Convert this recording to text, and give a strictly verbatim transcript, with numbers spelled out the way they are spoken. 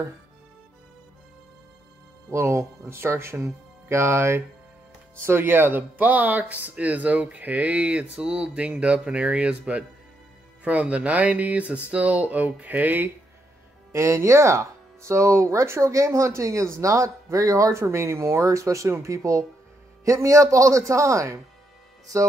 Little instruction guide. So yeah, the box is okay. It's a little dinged up in areas, but from the nineties, it's still okay. And yeah, so retro game hunting is not very hard for me anymore, especially when people hit me up all the time. So